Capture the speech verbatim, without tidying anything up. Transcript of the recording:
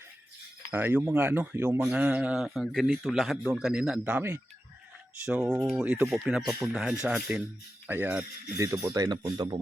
Ah, yung mga ano, yung mga ganito lahat doon kanina, ang dami. So ito po pinapapuntahan sa atin. Kaya dito po tayo napunta po.